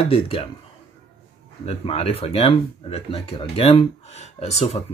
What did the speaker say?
عدة جمع، أداة معرفة جمع، أداة نكرة جمع، صفة.